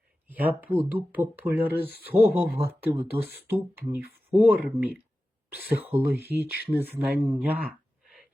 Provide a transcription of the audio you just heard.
Я буду популяризовувати в доступній формі психологічне знання.